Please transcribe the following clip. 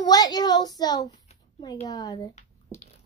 Wet your whole self. Oh my God.